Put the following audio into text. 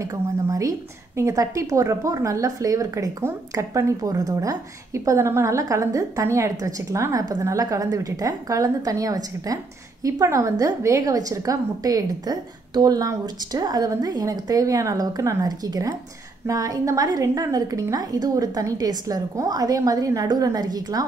பண்ணிக்கோங்க. அந்த மாதிரி நீங்கள் தட்டி போடுறப்போ ஒரு நல்ல ஃப்ளேவர் கிடைக்கும் கட் பண்ணி போடுறதோட. இப்போ அதை நம்ம நல்லா கலந்து தனியாக எடுத்து வச்சுக்கலாம். நான் இப்போ அதை நல்லா கலந்து விட்டுட்டேன், கலந்து தனியாக வச்சுக்கிட்டேன். இப்போ நான் வந்து வேக வச்சுருக்க முட்டையை எடுத்து தோல்லாம் உரிச்சிட்டு அதை வந்து எனக்கு தேவையான அளவுக்கு நான் நறுக்கிக்கிறேன். நான் இந்த மாதிரி ரெண்டாக நறுக்குனிங்கன்னா இது ஒரு தனி டேஸ்ட்டில் இருக்கும். அதே மாதிரி நடுவில் நறுக்கிக்கலாம்.